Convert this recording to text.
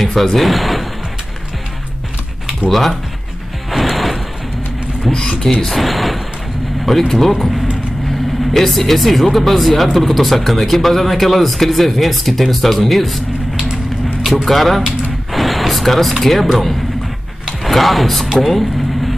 Tem que fazer? Pular. Puxa, que isso? Olha que louco. Esse jogo é baseado, pelo que eu tô sacando aqui, é baseado naqueles eventos que tem nos Estados Unidos, que os caras quebram carros com